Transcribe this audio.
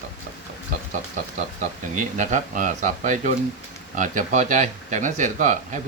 สับสับสับสับสับสับอย่างนี้นะครับสับไปจนจะพอใจจากนั้นเสร็จก็ให้